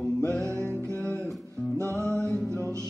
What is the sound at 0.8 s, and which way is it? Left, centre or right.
Music, right.